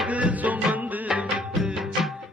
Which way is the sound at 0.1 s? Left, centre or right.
Right.